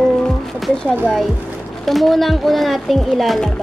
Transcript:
Ito siya, guys. Ito muna ang una nating ilalabas.